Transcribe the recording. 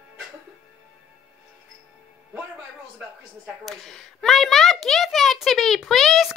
What are my rules about Christmas decorations? My mom gave that to me. Please.